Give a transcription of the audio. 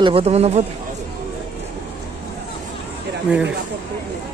¿Le puedo tomar una foto? Mira.